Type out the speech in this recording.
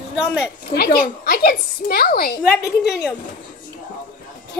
Stomach. I can smell it. We have to continue.